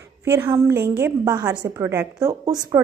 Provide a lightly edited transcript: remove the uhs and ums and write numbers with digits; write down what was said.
फिर हम लेंगे बाहर से प्रोडक्ट। तो उस